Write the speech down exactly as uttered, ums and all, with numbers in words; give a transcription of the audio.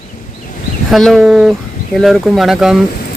Hello, எல்லோருக்கும் வணக்கம்.